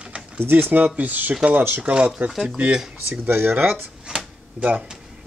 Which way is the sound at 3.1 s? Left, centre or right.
Right.